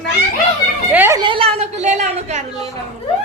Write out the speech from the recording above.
ए, लय लावू नको, लय लावू नको, अरे लय लावू नको.